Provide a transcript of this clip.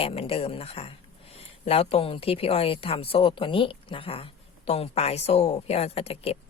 เหมือนเดิมนะคะ แล้วตรงที่พี่อ้อยทำโซ่ตัวนี้นะคะ ตรงปลายโซ่พี่อ้อยก็จะเก็บ